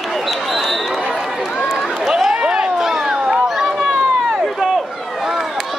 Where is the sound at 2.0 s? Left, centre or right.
Centre.